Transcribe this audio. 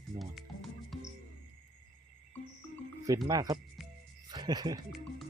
นอน ฟินมากครับ